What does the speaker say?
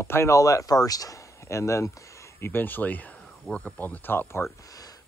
I'll paint all that first and then eventually work up on the top part.